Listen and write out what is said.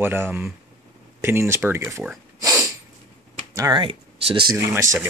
What pinning the spur to go for. All right, so this is going to be my 70.